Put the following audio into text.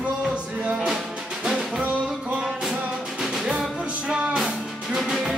Eksplozija, čeprav do konca je prišla ljubezen.